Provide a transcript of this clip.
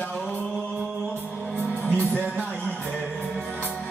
を見せないで。